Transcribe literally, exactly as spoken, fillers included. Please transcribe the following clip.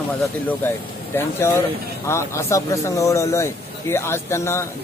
समाजातील लोक आहेत, त्यांच्यावर हा असा प्रसंग ओढवला आहे की आज त्यांना.